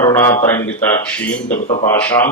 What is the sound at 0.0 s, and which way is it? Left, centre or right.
Speech, centre.